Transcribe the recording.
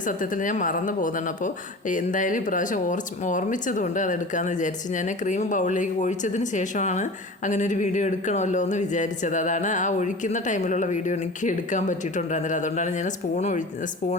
സത്യത്തിൽ ഞാൻ മറന്നു പോകുന്നതാണ്. അപ്പോൾ എന്തായാലും ഇപ്രാവശ്യം ഓർമ്മിച്ചതുകൊണ്ട് അതെടുക്കാമെന്ന് വിചാരിച്ചു. ഞാൻ ക്രീം ബൗളിലേക്ക് ഒഴിച്ചതിന് ശേഷമാണ് അങ്ങനെ ഒരു വീഡിയോ എടുക്കണമല്ലോ എന്ന് വിചാരിച്ചത്. അതാണ് ആ ഒഴിക്കുന്ന ടൈമിലുള്ള വീഡിയോ എനിക്ക് എടുക്കാൻ പറ്റിയിട്ടുണ്ടായിരുന്നില്ല. അതുകൊണ്ടാണ് ഞാൻ സ്പൂൺ.